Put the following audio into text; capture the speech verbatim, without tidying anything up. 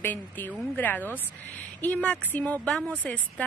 veintiún grados y máximo vamos a estar.